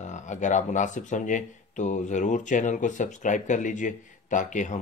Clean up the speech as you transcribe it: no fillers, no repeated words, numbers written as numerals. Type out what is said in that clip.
अगर आप मुनासिब समझें तो ज़रूर चैनल को सब्सक्राइब कर लीजिए ताकि हम।